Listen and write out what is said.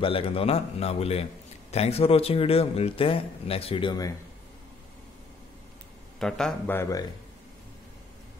Bell icon दबाना ना भूलें। Thanks for watching video, मिलते हैं नेक्स्ट वीडियो में। Tata bye bye.